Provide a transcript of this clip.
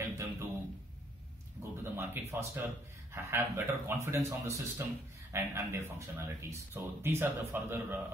Help them to go to the market faster, have better confidence on the system and their functionalities. So these are the further